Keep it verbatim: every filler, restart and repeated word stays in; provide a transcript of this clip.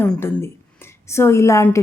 ఉంటుంది. సో ఇలాంటి.